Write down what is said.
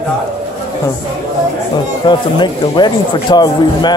Have to make the wedding photography.